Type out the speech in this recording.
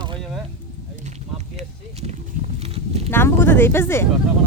হয়ে যাবে, এই মাপ দিয়ে এসছি। নামবো কোথায়? এই পাশে?